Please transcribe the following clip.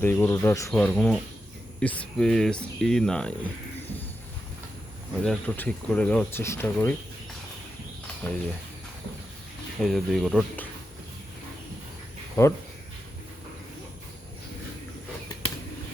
এই গরুটার শোয়ার কোনো স্পেস ই নাই। এটা একটু ঠিক করে দেওয়ার চেষ্টা করি। এই যে দুই গরুট হট।